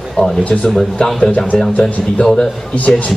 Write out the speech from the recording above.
哦，也就是我们刚得奖这张专辑里头的一些曲。